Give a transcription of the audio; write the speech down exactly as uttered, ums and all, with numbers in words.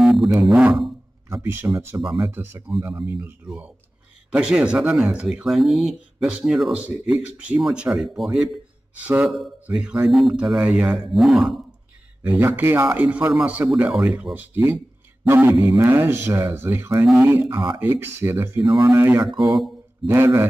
Bude nula. Napíšeme třeba metr sekunda na minus druhou. Takže je zadané zrychlení ve směru osy x přímočarý pohyb s zrychlením, které je nula. Jaká informace bude o rychlosti? No my víme, že zrychlení A X je definované jako D V.